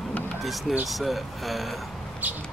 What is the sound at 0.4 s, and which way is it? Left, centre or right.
Speech, centre.